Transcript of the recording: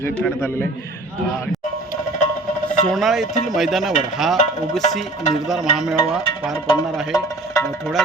करण्यात आलेलं आहे. सोनाळा येथील मैदानावर हा ओबीसी निर्धार महामेळावा पार पडणार आहे. थोड्या.